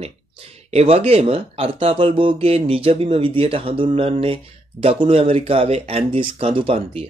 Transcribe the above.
ඒ වගේම අර්තාපල් භෝගයේ නිජබිම විදිහට හඳුන්වන්නේ දකුණු ඇමරිකාවේ ඇන්දිස් කඳු පන්තිය.